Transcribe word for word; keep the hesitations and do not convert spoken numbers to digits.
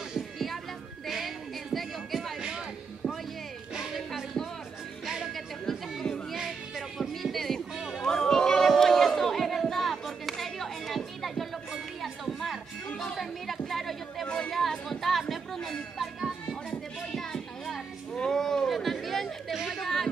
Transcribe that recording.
Si hablas de él, en serio, qué valor. Oye, yo soy hardcore. Claro que te fuiste con mi ex, pero por mí te dejó. Por mí te dejó y eso es verdad, porque en serio en la vida yo lo podría tomar. Entonces mira, claro, yo te voy a acotar. No es Bruno ni Parga, ahora te voy a cagar. Yo también te voy a